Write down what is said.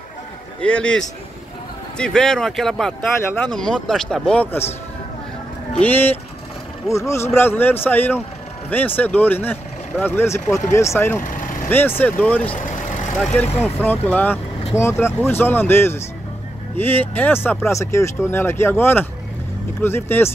Eles tiveram aquela batalha lá no Monte das Tabocas e os lusos brasileiros saíram vencedores, né? Brasileiros e portugueses saíram vencedores daquele confronto lá contra os holandeses. E essa praça que eu estou nela aqui agora, inclusive tem esse